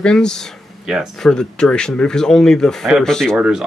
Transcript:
Tokens. Yes. For the duration of the move, because only the first... I gotta put the orders